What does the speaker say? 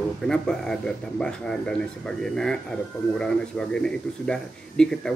Kenapa ada tambahan dan lain sebagainya, ada pengurangan dan sebagainya, itu sudah diketahui.